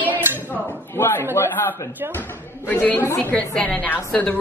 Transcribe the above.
Why? What happened? We're doing Secret Santa now. So the